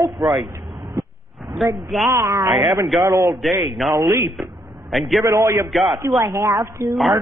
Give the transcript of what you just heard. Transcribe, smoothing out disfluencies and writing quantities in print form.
Right. But Dad... I haven't got all day. Now leap and give it all you've got. Do I have to?